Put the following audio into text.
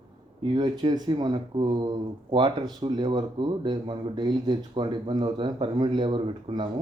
ఇవి వచ్చేసి మనకు క్వార్టర్స్ లేబర్కు మనకు డైలీ తెచ్చుకోవాలంటే ఇబ్బంది అవుతుంది, పర్మనెంట్ లేబర్ పెట్టుకున్నాము.